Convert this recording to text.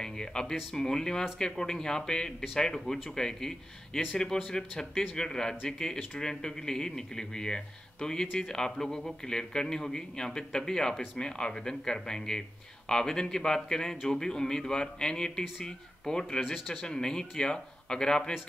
अब इस मूल निवास के अकॉर्डिंग यहाँ पे डिसाइड हो चुका है कि ये सिर्फ और सिर्फ छत्तीसगढ़ राज्य के स्टूडेंटों के लिए ही निकली हुई है। तो ये चीज़ आप लोगों को क्लियर करनी होगी यहाँ पे, तभी आप इसमें आवेदन कर पाएंगे। आवेदन की बात करें, जो भी उम्मीदवार NATC port registration नहीं किया, अगर आपने।